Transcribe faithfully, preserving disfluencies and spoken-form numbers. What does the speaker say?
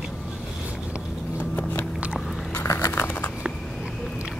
(no speech)